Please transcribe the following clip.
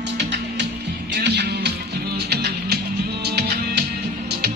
Yes, you're good, good, and you know it.